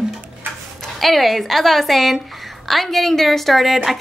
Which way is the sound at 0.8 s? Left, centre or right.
Centre.